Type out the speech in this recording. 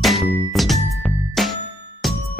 (no speech)